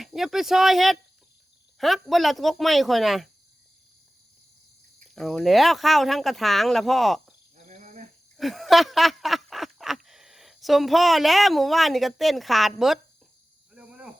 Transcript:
อย่าไปซอยเฮ็ด หักบนละกกไม้ค่อยนะ เอาแล้วเข้าทั้งกระถางละพ่อ สมพ่อแล้วหมู่ว่านนี่ก็เต้นขาดเบิด มาเร็วมาเร็ว